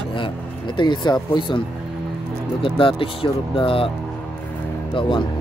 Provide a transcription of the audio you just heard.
Yeah, I think it's a poison. Look at the texture of that one.